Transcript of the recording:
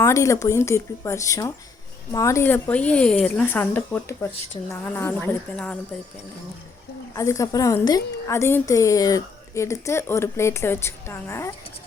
மாடியில் போயும் திருப்பி பறித்தோம். மாடியில் போய் எல்லாம் சண்டை போட்டு பறிச்சிட்டு இருந்தாங்க, நானும் பறிப்பேன் நானும் பறிப்பேன்னு. அதுக்கப்புறம் வந்து அதையும் எடுத்து ஒரு பிளேட்டில் வச்சுக்கிட்டாங்க.